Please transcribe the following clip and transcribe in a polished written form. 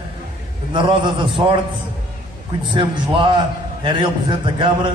Na Roda da Sorte, conhecemos lá, era ele Presidente da Câmara.